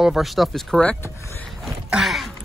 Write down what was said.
All of our stuff is correct.